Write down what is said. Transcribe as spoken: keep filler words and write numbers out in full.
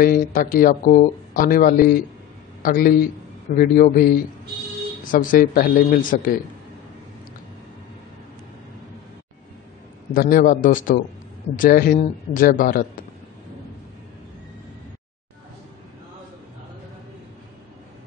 ताकि आपको आने वाली अगली वीडियो भी सबसे पहले मिल सके। धन्यवाद दोस्तों। जय हिंद, जय भारत।